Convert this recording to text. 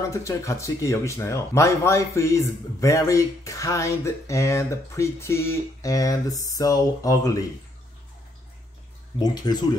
특징을 가치 있게 여기시나요? My wife is very kind and pretty and so ugly. 뭔 개소리야.